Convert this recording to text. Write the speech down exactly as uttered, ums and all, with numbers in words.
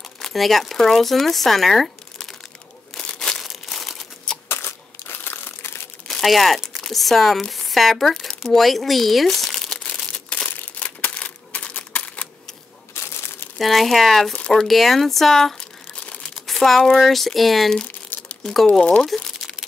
And they got pearls in the center. I got some fabric white leaves. Then I have organza flowers in gold.